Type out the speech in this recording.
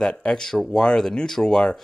That extra wire, the neutral wire,